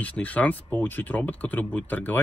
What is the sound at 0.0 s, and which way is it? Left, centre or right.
Speech, centre.